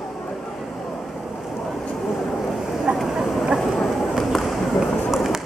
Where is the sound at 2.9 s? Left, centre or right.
Right.